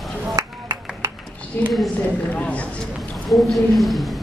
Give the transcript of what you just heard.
40 15. Punto in.